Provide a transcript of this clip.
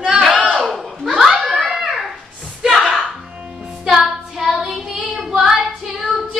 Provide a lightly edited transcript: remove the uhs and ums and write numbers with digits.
No! Mother! Stop! Stop telling me what to do.